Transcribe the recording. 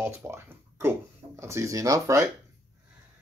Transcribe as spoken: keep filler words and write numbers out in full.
Multiply. Cool. That's easy enough, right?